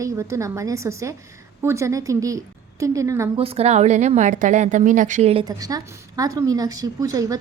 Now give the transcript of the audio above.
ಇವತ್ತು ನಮ್ಮ ಮನೆ ಸೊಸೆ ಪೂಜಾನೇ ತಿಂಡಿನ ನಮಗೋಸ್ಕರ ಅವಳೇನೆ ಮಾಡ್ತಾಳೆ ಅಂತ ಮೀನಾಕ್ಷಿ ಹೇಳಿದ ತಕ್ಷಣ, ಆದರೂ ಮೀನಾಕ್ಷಿ ಪೂಜಾ ಇವತ್ತು.